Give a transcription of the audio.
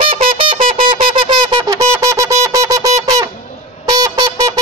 (no speech)